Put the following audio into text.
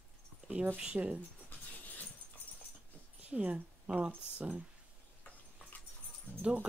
И вообще, какие молодцы. Долго.